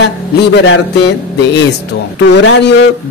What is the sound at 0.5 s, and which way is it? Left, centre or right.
Speech, left.